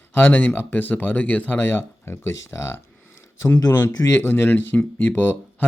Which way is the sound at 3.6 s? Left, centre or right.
Left.